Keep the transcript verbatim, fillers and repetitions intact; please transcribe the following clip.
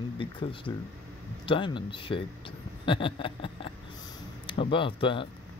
Because they're diamond shaped. About that.